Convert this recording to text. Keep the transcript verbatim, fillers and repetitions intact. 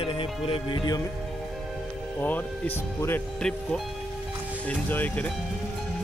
रहे पूरे वीडियो में और इस पूरे ट्रिप को एंजॉय करें।